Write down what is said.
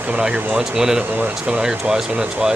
Coming out here once, winning it once, coming out here twice, winning it twice.